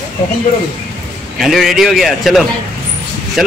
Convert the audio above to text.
কখন বেরোবে? रेडी हो गया, चलो।